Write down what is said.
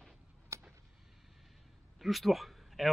Društvo, evo.